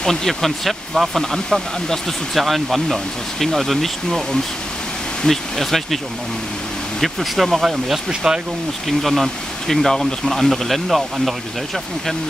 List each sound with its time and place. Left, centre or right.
0.0 s speech: centre
7.0 s speech: centre
8.1 s speech: centre
8.8 s speech: centre